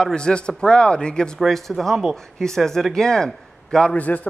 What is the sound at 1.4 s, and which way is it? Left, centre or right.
A man's voice, centre.